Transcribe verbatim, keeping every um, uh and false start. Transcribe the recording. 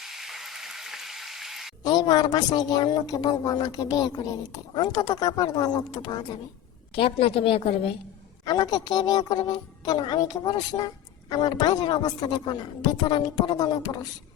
এইবার বাসায় গিয়ে আম্মুকে বলবো আমাকে বিয়ে করে দিতে, অন্তত কাপড় ধোয়ার লোক তো পাওয়া যাবে। কে আপনাকে বিয়ে করবে? আমাকে কে বিয়ে করবে কেন? আমি কি পুরুষ না? আমার বাইরের অবস্থা দেখো না, ভেতর আমি পুরোদমে পুরুষ।